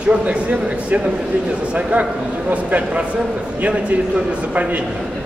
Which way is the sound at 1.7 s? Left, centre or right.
Right.